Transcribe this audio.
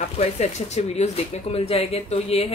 आपको ऐसे अच्छे अच्छे वीडियोस देखने को मिल जाएंगे। तो ये है।